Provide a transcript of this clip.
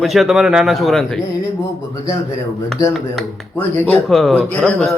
પછી આ તમારા નાના છોકરાને થઈ. એને બહુ બધાને ફેરવ્યું, બધાને ફેરવ્યું, કોઈ બહુ જગ્યા ખરાબ વસ્તુ.